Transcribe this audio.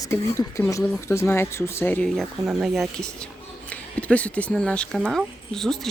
Відгуки, можливо, хто знає цю серію, як вона на якість. Підписуйтесь на наш канал. До зустрічі!